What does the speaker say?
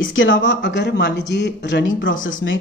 इसके अलावा अगर मान लीजिए रनिंग प्रोसेस में